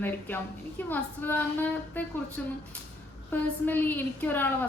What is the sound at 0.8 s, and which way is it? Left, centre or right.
A woman's voice, centre.